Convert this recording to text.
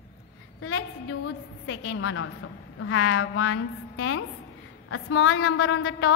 So let's do second one also. You have 1 tens, a small number on the top.